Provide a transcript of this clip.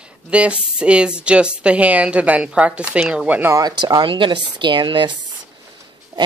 This is just the hand and then practicing or whatnot. I'm going to scan this.